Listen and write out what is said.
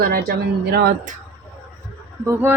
घराच्या मंदिरात. बघू.